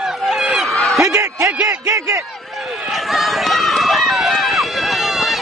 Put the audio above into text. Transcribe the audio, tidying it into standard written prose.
Kick it, kick it, kick it!